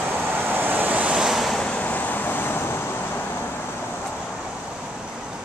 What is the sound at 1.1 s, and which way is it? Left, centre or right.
Waves, centre.